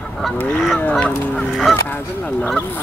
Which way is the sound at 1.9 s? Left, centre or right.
Left.